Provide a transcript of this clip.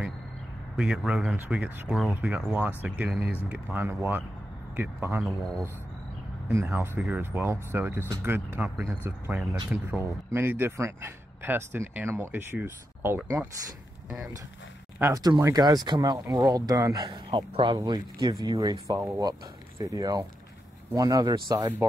We get rodents, we get squirrels, we got wasps that get in these and get behind the walls in the house here as well. So it's just a good comprehensive plan to control many different pest and animal issues all at once. And after my guys come out and we're all done, I'll probably give you a follow-up video. One other sidebar.